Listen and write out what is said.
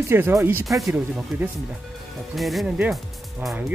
T에서 28T로 지금 업그레이드 했습니다. 자, 분해를 했는데요. 와, 여기.